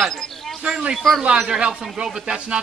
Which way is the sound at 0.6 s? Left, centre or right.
Right.